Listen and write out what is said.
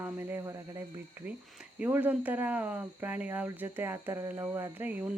ಆಮೇಲೆ ಹೊರಗಡೆ ಬಿಟ್ವಿ. ಇವಳ್ದೊಂಥರ ಪ್ರಾಣಿ, ಅವಳ ಜೊತೆ ಆ ಥರ ಲವ್ ಆದರೆ ಇವನು.